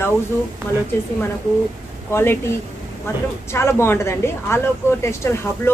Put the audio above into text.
Blouse మళ్ళీ వచ్చేసి మనకు క్వాలిటీ మాత్రం చాలా బాగుంటుందండి. ఆలోక్ టెక్స్టైల్ హబ్లో.